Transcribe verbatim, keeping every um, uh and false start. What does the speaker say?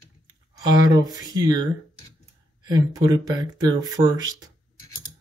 out of here and put it back there first.